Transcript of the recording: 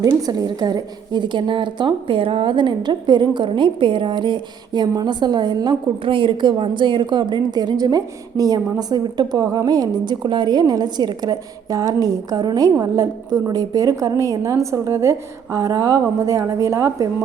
அப்படின்னு சொல்லியிருக்காரு. இதுக்கு என்ன அர்த்தம்? பேராது நின்ற பெருங்கருணை பேராரே. என் மனசில் எல்லாம் குற்றம் இருக்குது, வஞ்சம் இருக்கும் அப்படின்னு தெரிஞ்சுமே நீ என் மனசை விட்டு போகாமல் என் நெஞ்சுக்குள்ளாரியே நிலச்சி இருக்கிற. யார் நீ? கருணை வள்ளல். உன்னுடைய பெருங்கருணை என்னன்னு சொல்கிறது? ஆறா வமுதை அளவிலா பெம்மா.